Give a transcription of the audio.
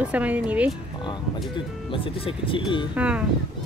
Sama ni weh. Ha, masa tu saya kecil lagi. Ha.